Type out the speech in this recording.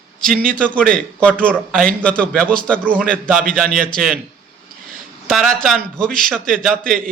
চিহ্নিত করে কঠোর আইনগত ব্যবস্থা গ্রহণের দাবি জানিয়েছেন। তারা চান ভবিষ্যতে যাতে